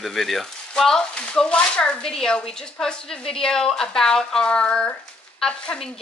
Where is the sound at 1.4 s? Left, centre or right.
Left.